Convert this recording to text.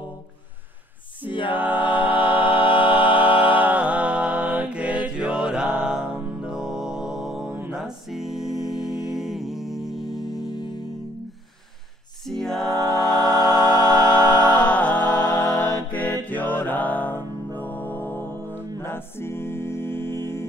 Siaquèt llorando nací. Siaquèt llorando nací.